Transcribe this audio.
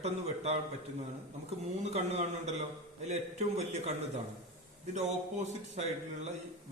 പെട്ടെന്ന് വെട്ടാൻ പറ്റുന്നതാണ്. നമുക്ക് മൂന്ന് കണ്ണ് കാണുന്നുണ്ടല്ലോ, അതിൽ ഏറ്റവും വലിയ കണ്ണ് ഇതാണ്. ഇതിന്റെ ഓപ്പോസിറ്റ് സൈഡിലുള്ള ഈ